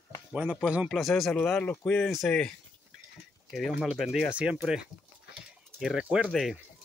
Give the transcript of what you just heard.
Bueno, pues un placer saludarlos. Cuídense. Que Dios me los bendiga siempre. Y recuerde.